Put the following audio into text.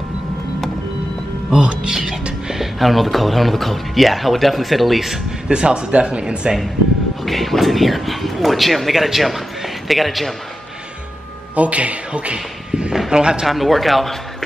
Oh, shit. I don't know the code. I don't know the code. Yeah, I would definitely say the least. This house is definitely insane. Okay, what's in here? Oh, a gym. They got a gym. They got a gym. Okay, okay. I don't have time to work out.